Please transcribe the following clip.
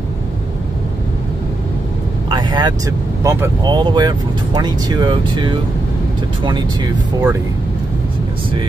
I had to bump it all the way up from 2202 to 2240. As you can see,